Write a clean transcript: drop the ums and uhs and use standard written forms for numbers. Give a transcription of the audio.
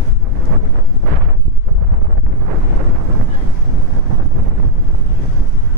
(no speech)